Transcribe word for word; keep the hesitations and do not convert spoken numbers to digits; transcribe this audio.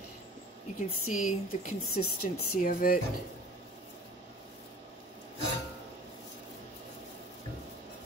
You can see the consistency of it.